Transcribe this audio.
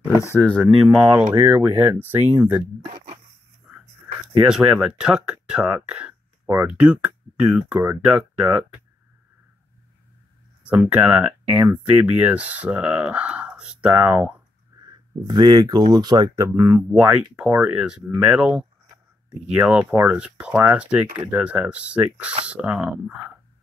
This is a new model here we hadn't seen. Yes, we have a Tuk Tuk or a Duke Duke or a Duck Duck. Some kind of amphibious style vehicle. Looks like the white part is metal. The yellow part is plastic. It does have six